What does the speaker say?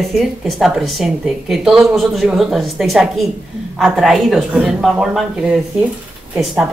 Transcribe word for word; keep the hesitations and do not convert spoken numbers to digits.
Decir que está presente. Que todos vosotros y vosotras estéis aquí atraídos por Emma Goldman quiere decir que está.